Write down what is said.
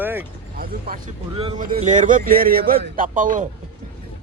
अजून 500 four wheeler मध्ये. Player बघ, प्लेअर ये बघ टप्पावर.